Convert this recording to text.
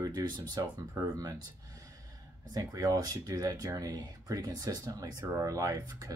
Do some self-improvement. I think we all should do that journey pretty consistently through our life,